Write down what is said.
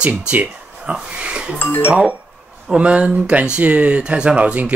境界啊。好，我们感谢太上老君。